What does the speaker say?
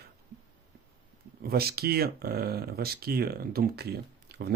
Важкі думки.